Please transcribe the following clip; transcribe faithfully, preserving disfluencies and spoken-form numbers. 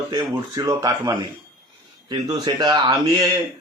উঠছিল কাটমানি, কিন্তু সেটা আমি।